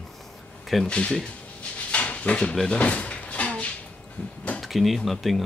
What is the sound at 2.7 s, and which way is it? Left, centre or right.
Cupboard open or close, left.